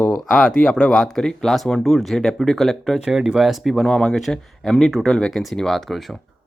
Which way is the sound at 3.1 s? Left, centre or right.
Centre.